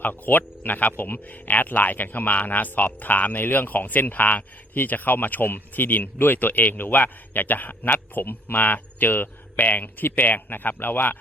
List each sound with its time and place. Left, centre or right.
0.0 s speech: left